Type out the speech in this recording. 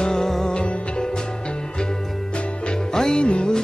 Ainult.